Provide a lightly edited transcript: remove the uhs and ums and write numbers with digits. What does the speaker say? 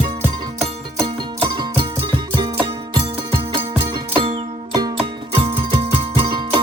(no speech)